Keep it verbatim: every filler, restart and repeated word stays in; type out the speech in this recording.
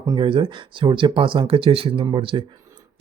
टाकून घ्यायचं आहे. शेवटचे पाच अंक चेसिस नंबरचे.